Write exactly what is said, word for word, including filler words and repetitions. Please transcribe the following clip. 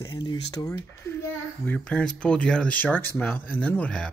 The end of your story? Yeah. Well, your parents pulled you out of the shark's mouth, and then what happened?